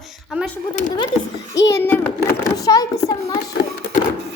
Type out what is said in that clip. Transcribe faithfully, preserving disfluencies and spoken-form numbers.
А ми ще будемо дивитись і не, не втручайтеся в наші.